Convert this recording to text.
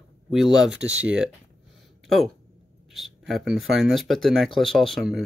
We love to see it. Oh, just happened to find this, but the necklace also moves.